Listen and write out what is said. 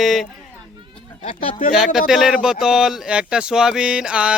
একটা তেলের বোতল, একটা সোয়াবিন আর।